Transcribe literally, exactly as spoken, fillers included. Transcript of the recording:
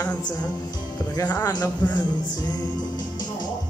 Pregando per un sì. No.